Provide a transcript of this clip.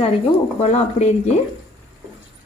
இருக்கும். உப்பெல்லாம் அப்படி இருக்கு.